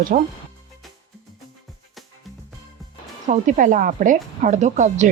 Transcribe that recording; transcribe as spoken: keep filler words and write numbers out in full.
છો. સૌથી પહેલાં આપણે અડધો કપ.